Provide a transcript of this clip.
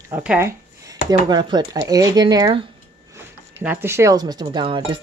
Okay. Then we're going to put an egg in there. Not the shells, Mr. McDonald, just